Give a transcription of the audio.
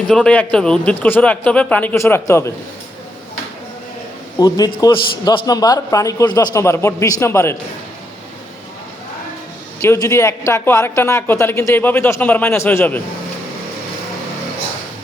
দুটোটাই আঁকতে হবে, উদ্ভিদ কোষেরও আঁকতে হবে, প্রাণী কোষও রাখতে হবে। উদ্ভিদ কোষ 10 নম্বর, প্রাণী কোষ 10 নম্বর, মোট 20 নম্বরের। কেউ যদি একটা আঁকো আরেকটা না আঁকো, তাহলে কিন্তু এইভাবেই 10 নম্বর মাইনাস হয়ে যাবে।